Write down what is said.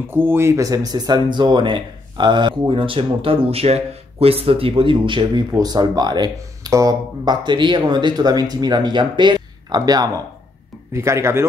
In cui, per esempio, se state in zone in cui non c'è molta luce, questo tipo di luce vi può salvare. Batteria, come ho detto, da 20.000 mAh. Abbiamo ricarica veloce.